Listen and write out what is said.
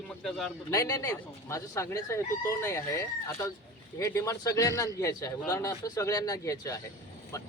मग त्याचा अर्थ नाही नाही नाही, माझं सांगण्याचा हेतू तो नाही आहे. आता हे डिमांड सगळ्यांना घ्यायचं आहे, उदाहरणार्थ सगळ्यांना घ्यायचं आहे, पण.